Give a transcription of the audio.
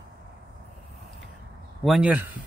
1 year.